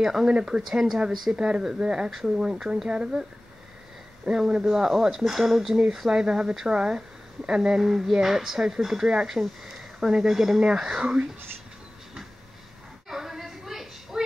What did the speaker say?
I'm going to pretend to have a sip out of it, but I actually won't drink out of it. And I'm going to be like, oh, it's McDonald's new flavour, have a try. And then, yeah, let's hope for a good reaction. I'm going to go get him now. Oh, there's a glitch.